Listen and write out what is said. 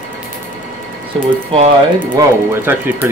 So we fired. Whoa, it's actually pretty